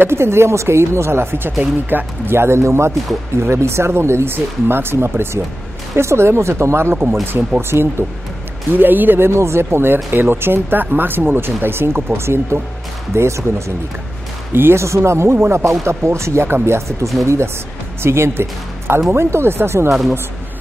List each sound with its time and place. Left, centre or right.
0.0 s speech: right
8.7 s speech: right
9.3 s speech: right
14.5 s speech: right
14.8 s speech: right
18.0 s speech: right